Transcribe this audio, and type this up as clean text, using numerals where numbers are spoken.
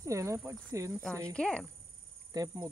Ser, né? Pode ser, não sei. Eu acho que é. O tempo mudou.